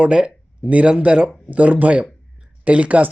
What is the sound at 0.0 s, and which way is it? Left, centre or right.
Speech, right.